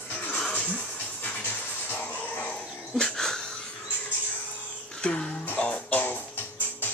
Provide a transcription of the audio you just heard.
Oh, oh.